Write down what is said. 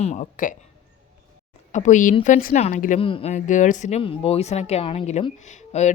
ഒക്കെ. അപ്പോൾ ഇൻഫൻസിനാണെങ്കിലും ഗേൾസിനും ബോയ്സിനൊക്കെ ആണെങ്കിലും.